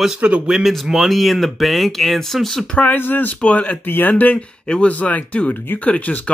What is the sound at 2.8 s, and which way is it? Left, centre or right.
Speech, left.